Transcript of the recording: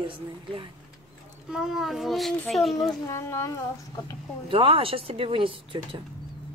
Глянь. Мама, мне еще нужно на ножку такую. Да, сейчас тебе вынесет тетя.